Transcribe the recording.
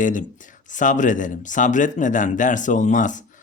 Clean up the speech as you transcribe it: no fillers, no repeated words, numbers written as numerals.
Sabredelim. Sabretmeden ders olmaz.